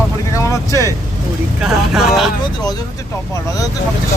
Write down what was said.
পরীক্ষা কেমন হচ্ছে? পরীক্ষা। রজত হচ্ছে টপার, রজত হচ্ছে সবচেয়ে।